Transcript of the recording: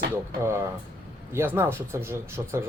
Я знав, що це вже.